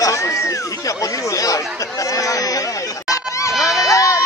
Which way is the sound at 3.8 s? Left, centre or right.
Left.